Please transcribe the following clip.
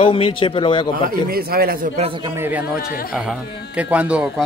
Humilde, pero lo voy a compartir. Y me sabe la sorpresa que me llevé anoche. Ajá. Que cuando